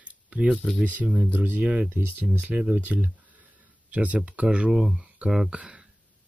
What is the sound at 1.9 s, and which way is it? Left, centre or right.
Speech, right.